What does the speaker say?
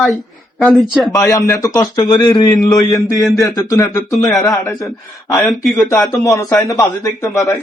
ভাই কান্দিচ্ছে। ভাই, আপনি এত কষ্ট করে ঋণ লই এন দিয়ে এন দিয়ে এত তুন এত তুন লই আরে হারাইছেন। আয়ন কি করতে এত মনে চাই না বাজি দেখতে পারাই।